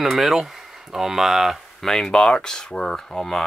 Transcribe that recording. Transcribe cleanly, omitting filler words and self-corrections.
In the middle on my main box where all my